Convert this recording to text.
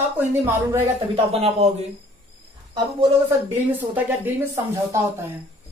आपको हिंदी मालूम रहेगा तभी तो आप बना पाओगे। अब बोलोगे सर डील में होता क्या? डील में समझौता होता है।